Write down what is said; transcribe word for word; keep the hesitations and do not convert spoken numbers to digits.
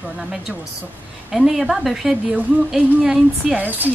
Na mɛgye wo so. Ɛnɛ yɛba abɛhwɛ deɛ ɛho ehia nti a ɛsɛ.